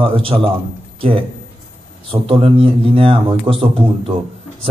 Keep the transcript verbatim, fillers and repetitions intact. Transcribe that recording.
Öcalan, che, sottolineiamo in questo punto,